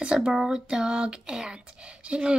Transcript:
It's a bird, dog, ant.